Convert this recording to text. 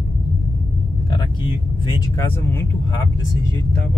O cara aqui vende casa muito rápido. Esses dias tava.